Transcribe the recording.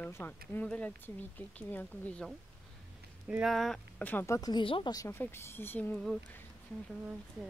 Enfin, une nouvelle activité qui vient tous les ans. Là, enfin pas tous les ans parce qu'en fait si c'est nouveau, simplement c'est.